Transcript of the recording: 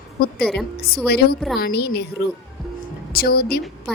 ഉത്തരം സ്വരൂപ് റാണി നെഹ്റു. ചോദ്യം.